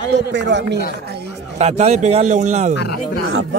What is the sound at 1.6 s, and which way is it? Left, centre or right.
Speech, right.